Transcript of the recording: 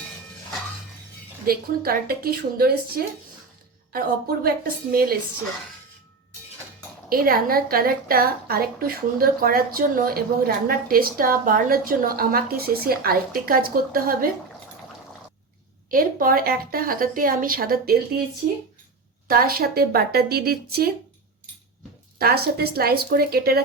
দেখুন কালারটা কি সুন্দর এসছে আর অপূর্ব একটা স্মেল এসছে। এই রান্নার কালারটা আরেকটু সুন্দর করার জন্য এবং রান্নার টেস্টটা বাড়ানোর জন্য আমাকে শেষে আরেকটি কাজ করতে হবে। এরপর একটা হাতাতে আমি সাদা তেল দিয়েছি, তার সাথে বাটার দিয়ে দিচ্ছি, তার সাথে স্লাইস করে কেটে।